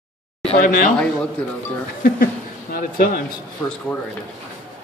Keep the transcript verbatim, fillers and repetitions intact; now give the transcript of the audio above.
Five now? I looked it out there. Not at times. First quarter I did.